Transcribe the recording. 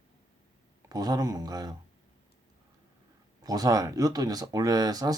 보살은 뭔가요? 보살, 이것도 이제 원래.